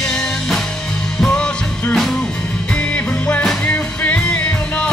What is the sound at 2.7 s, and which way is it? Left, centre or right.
Music, centre.